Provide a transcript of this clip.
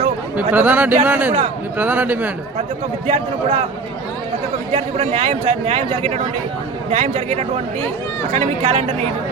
మీ ప్రధాన డిమాండ్ ఏంది? మీ ప్రధాన డిమాండ్? ప్రతి ఒక్క విద్యార్థి కూడా న్యాయం జరిగేటటువంటి అకాడమిక్ క్యాలెండర్ని.